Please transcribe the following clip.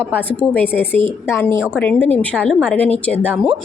పసుపు వేసేసి దాన్ని ఒక 2 నిమిషాలు మరగనిచ్చేద్దాము.